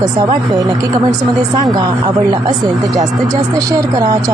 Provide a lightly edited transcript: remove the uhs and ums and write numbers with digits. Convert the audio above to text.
कसा वाटतोय नक्की कमेंट्समध्ये सांगा. आवडला असेल तर जास्तीत जास्त शेअर करा.